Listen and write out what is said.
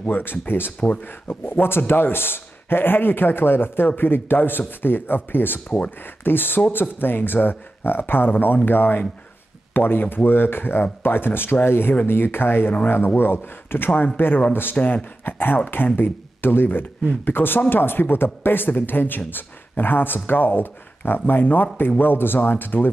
Works in peer support? What's a dose? How do you calculate a therapeutic dose of peer support? These sorts of things are part of an ongoing body of work, both in Australia, here in the UK and around the world, to try and better understand how it can be delivered. Because sometimes people with the best of intentions and hearts of gold may not be well designed to deliver.